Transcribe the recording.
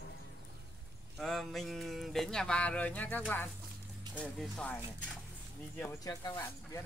Mình đến nhà bà rồi nhá các bạn. Đây là cây xoài này. Video trước các bạn biết.